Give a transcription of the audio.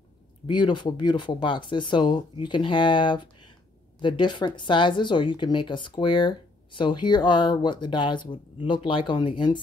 Beautiful, beautiful boxes. So you can have the different sizes, or you can make a square. So here are what the dies would look like on the inside.